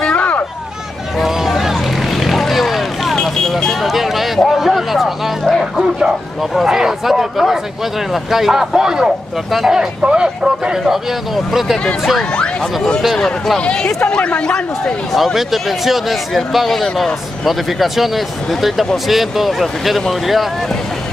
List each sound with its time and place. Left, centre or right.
0.1 s vehicle: left
1.1 s vehicle: centre
3.8 s a sound: centre
5.4 s a sound: centre
6.5 s speech: centre
10.8 s speech: centre
13.6 s a man's voice: centre
15.1 s speech: centre